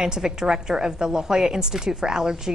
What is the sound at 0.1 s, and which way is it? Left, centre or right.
A woman's voice, centre.